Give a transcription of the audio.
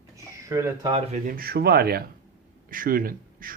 Şöyle tarif edeyim. Şu var ya, şu ürün.